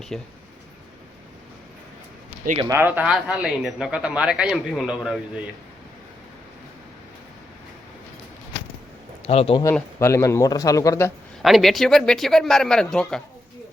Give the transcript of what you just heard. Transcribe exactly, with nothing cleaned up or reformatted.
છે. એ કે મારો તો હાથ હાલે ને, નકર તો મારે કાયમ ભીહું નવરાવવી જોઈએ. હાલો તો હું હે ને વાલી મને મોટર ચાલુ કરતા. આની બેઠીઓ કર, બેઠીઓ કર, મારે મારે ધોકા.